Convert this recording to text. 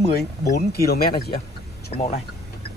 94 km anh chị em cho mẫu này.